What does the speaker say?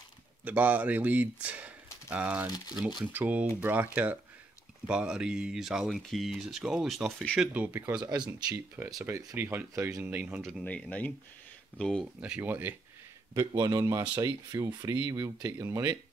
The battery lead and remote control, bracket, batteries, Allen keys. It's got all the stuff. It should though, because it isn't cheap. It's about 3,999. Though if you want to book one on my site, feel free, we'll take your money.